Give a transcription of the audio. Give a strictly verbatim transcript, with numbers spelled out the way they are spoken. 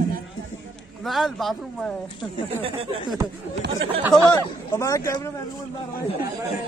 मैं बाथरूम में है। हमारा कैमरा मैन को बंदा भाई।